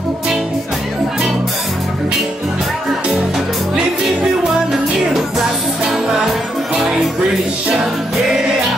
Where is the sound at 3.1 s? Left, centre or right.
Centre.